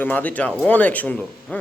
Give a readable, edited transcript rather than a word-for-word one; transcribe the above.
মাদিটা অনেক সুন্দর। হ্যাঁ।